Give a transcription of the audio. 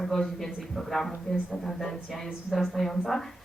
Godzin, więcej programów, więc ta tendencja jest wzrastająca.